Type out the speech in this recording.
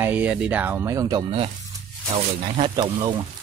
Đi đào mấy con trùng nữa rồi. Đâu từ nãy hết trùng luôn.